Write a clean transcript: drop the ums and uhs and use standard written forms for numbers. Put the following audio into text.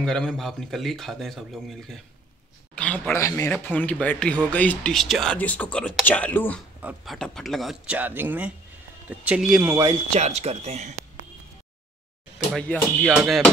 गर्म है, भाप निकल रही, खाते हैं सब लोग मिलके। कहाँ पड़ा है मेरा फ़ोन की बैटरी हो गई डिस्चार्ज, इसको करो चालू और फटाफट लगाओ चार्जिंग में। तो चलिए मोबाइल चार्ज करते हैं। तो भैया हम भी आ गए अभी।